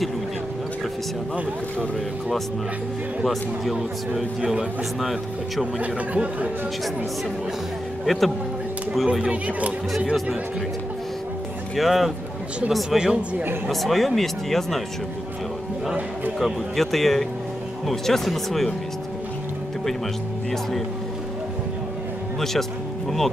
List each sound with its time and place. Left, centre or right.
4.4 s speech: centre
5.8 s speech: right
8.0 s speech: centre
9.2 s speech: right
11.7 s speech: centre
13.7 s speech: centre
16.3 s speech: centre
22.4 s music: centre